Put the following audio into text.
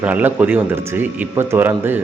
நல்லா கொதி வந்துருச்சு. இப்போ திறந்து